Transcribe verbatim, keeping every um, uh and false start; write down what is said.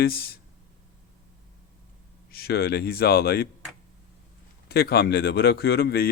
Şöyle hizalayıp tek hamlede bırakıyorum ve